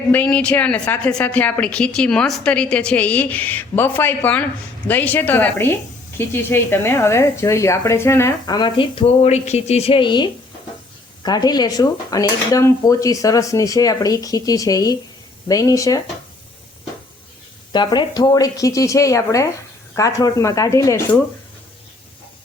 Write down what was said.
બની છે અને સાથે સાથે આપણી ખીચી મસ્ત રીતે છે એ બફાઈ પણ ગઈ છે. તો હવે આપણી ખીચી છે એ તમે હવે જોઈ લો. આપણે છે ને આમાંથી થોડી ખીચી છે એ કાઢી લેશું અને એકદમ પોચી સરસની છે આપણી ખીચી છે એ બની છે. તો આપણે થોડીક ખીચી છે એ આપણે કાથરોટમાં કાઢી લેશું.